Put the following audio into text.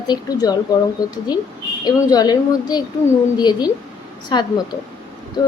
একটু জল গরম করতে দিন এবং জলের মধ্যে একটু নুন দিয়ে দিন স্বাদ মতো। তো।